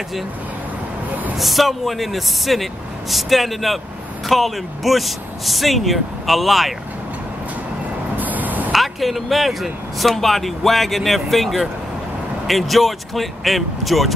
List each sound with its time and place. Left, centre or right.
1.4 s speech: centre
8.2 s a sound: right
8.7 s speech: centre